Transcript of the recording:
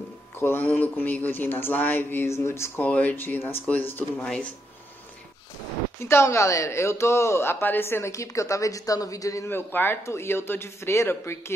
Colando comigo ali nas lives, no Discord, nas coisas e tudo mais. Então, galera, eu tô aparecendo aqui porque eu tava editando o vídeo ali no meu quarto e eu tô de freira porque